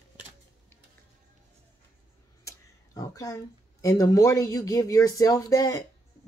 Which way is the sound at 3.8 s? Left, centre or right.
Centre.